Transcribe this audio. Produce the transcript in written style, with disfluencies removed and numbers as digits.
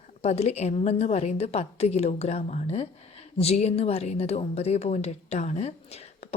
അപ്പോൾ അതിൽ എം എന്ന് പറയുന്നത് 10 കിലോഗ്രാം ആണ്, ജി എന്ന് പറയുന്നത് 9.8 ആണ്.